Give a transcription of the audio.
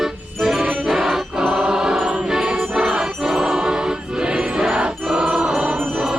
З дитятком і з матком, з дитятком.